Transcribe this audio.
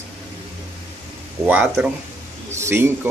4, 5.